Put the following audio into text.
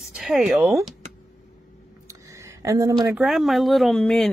Tail. And then I'm going to grab my little mini.